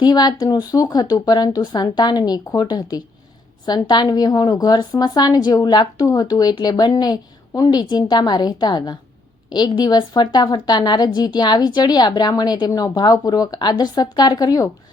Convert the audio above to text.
વાતનું સુખ હતું, પરંતુ સંતાનની ખોટ હતી. સંતાન વિહોણું ઘર સ્મશાન જેવું લાગતું હતું, એટલે બંને ઊંડી ચિંતામાં રહેતા હતા. એક દિવસ ફરતા ફરતા નારદજી ત્યાં આવી ચડ્યા. બ્રાહ્મણે તેમનો ભાવપૂર્વક આદર સત્કાર કર્યો.